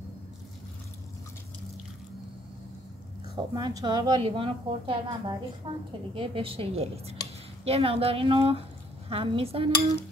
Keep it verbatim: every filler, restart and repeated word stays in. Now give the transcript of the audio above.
خب من چهار بار لیوان رو پر کردم و ریختم که دیگه بشه یه لیتر. یه مقدار اینو هم می‌زنم.